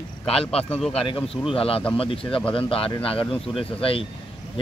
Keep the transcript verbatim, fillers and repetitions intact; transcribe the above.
कालपासनं जो कार्यक्रम सुरू झाला धम्मदीक्षेचा, भदंत आर्य नागार्जुन सूर्य ससाई.